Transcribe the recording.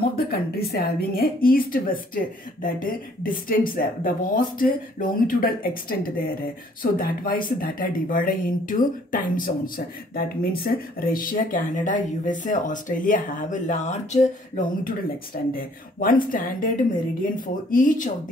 Of the countries having a east-west that distance, the vast longitudinal extent there. So that wise that are divided into time zones. That means Russia, Canada, USA, Australia have a large longitudinal extent. One standard meridian for each of